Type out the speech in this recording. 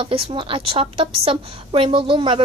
This one, I chopped up some Rainbow Loom rubber.